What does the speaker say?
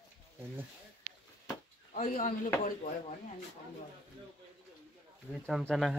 अघि अमिलो बढी भयो भने अनि दुई चम्चा।